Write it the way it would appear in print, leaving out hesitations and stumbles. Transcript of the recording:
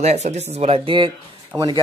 That. So this is what I did. I went and got